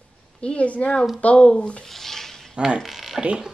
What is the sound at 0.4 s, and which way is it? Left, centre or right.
Speech, left.